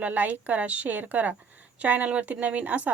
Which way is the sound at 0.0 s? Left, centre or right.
Right.